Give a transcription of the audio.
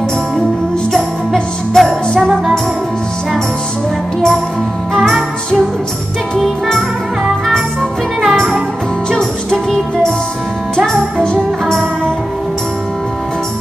New strip, Mr. Some of us haven't slept yet. I choose to keep my eyes open and I choose to keep this television on.